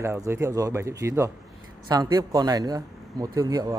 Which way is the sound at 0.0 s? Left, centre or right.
Centre.